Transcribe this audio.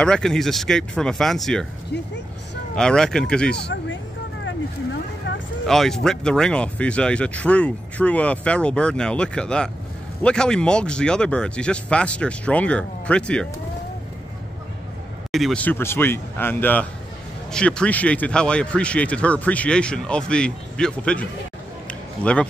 I reckon he's escaped from a fancier. Do you think so? I reckon, because he's a ring on or anything on him, has he? Oh, he's ripped the ring off. He's a true feral bird now. Look at that. Look how he mogs the other birds. He's just faster, stronger, prettier. Lady was super sweet, and she appreciated how I appreciated her appreciation of the beautiful pigeon. Liverpool.